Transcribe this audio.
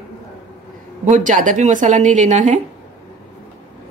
बहुत ज़्यादा भी मसाला नहीं लेना है।